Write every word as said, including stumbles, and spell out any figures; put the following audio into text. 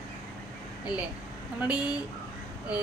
അല്ലേ? നമ്മുടെ ഈ.